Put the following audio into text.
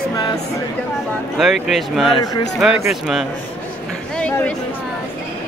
Merry Christmas. Merry Christmas. Merry Christmas. Merry Christmas.